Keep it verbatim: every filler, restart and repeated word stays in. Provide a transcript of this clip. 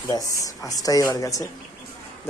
ব্যাস, ফার্স্টটাই এবার গেছে।